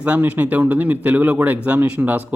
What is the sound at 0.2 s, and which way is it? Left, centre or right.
Speech, right.